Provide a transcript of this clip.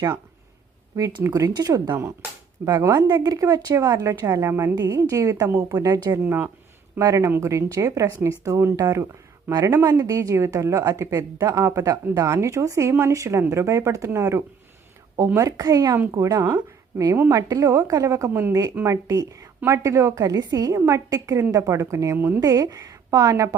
వీటిని గురించి చూద్దాము. భగవాన్ దగ్గరికి వచ్చే వారిలో చాలామంది జీవితము, పునర్జన్మ, మరణం గురించే ప్రశ్నిస్తూ ఉంటారు. మరణం అన్నది జీవితంలో అతిపెద్ద ఆపద. దాన్ని చూసి మనుషులందరూ భయపడుతున్నారు. ఒమర్ ఖయ్యాం కూడా మేము మట్టిలో కలవక ముందే, మట్టిలో కలిసి మట్టి క్రింద పడుకునే ముందే పాన.